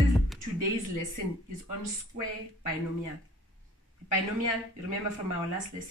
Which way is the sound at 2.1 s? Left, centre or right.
Right.